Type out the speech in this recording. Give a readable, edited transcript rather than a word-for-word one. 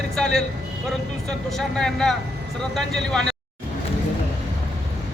चालेल, परंतु संतोष अण्णा यांना श्रद्धांजली वाहण्यात.